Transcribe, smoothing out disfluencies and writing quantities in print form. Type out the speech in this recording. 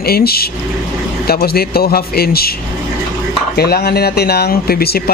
Inch. Tapos dito half inch. Kailangan din natin ng PVC.